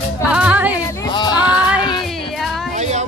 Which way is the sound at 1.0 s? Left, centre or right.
Centre.